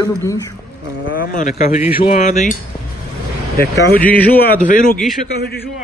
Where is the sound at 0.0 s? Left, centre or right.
Centre.